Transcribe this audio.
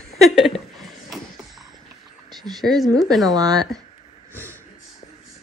She sure is moving a lot.